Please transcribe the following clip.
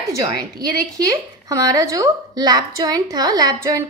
Joint. ये देखिए हमारा जो लैप जॉइंट था, लैप जॉइंट।